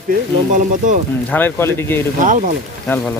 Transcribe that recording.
লম্বা লম্বা তো। ঝালের কোয়ালিটি কি এরকম? ঝাল ভালো। ঝাল ভালো।